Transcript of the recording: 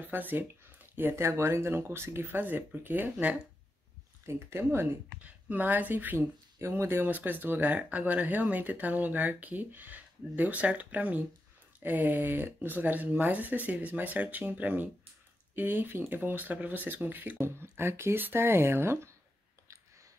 Fazer. E até agora ainda não consegui fazer, porque, né, tem que ter money. Mas, enfim, eu mudei umas coisas do lugar, agora realmente tá num lugar que deu certo pra mim. Nos lugares mais acessíveis, mais certinho pra mim. E, enfim, eu vou mostrar pra vocês como que ficou. Aqui está ela.